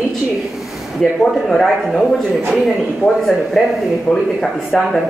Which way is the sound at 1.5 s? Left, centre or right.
Centre.